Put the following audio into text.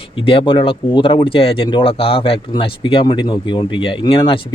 ഇതേപോലെയുള്ള കൂതറ പിടിച്ച ഏജൻറ്റുകളൊക്കെ ആ ഫാക്ടറി നശിപ്പിക്കാൻ വേണ്ടി നോക്കിക്കൊണ്ടിരിക്കുക. ഇങ്ങനെ.